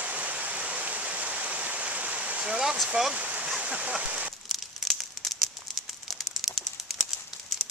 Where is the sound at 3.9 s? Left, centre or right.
Centre.